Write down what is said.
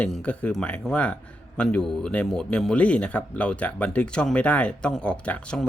1 ก็คือหมายความว่ามันอยู่ในโหมด Memory นะครับ เราจะบันทึกช่องไม่ได้ต้องออกจากช่อง